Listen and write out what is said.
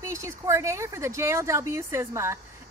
Species Coordinator for the JLW CISMA.